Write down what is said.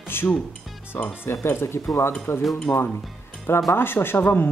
Chu. Só, você aperta aqui pro lado para ver o nome. Para baixo eu achava